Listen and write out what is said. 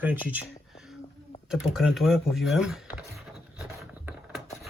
Kręcić te pokrętło, jak mówiłem.